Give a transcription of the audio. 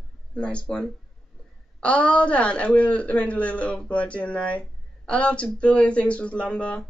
Nice one. All done. I went a little overboard, didn't I? I love to build things with lumber.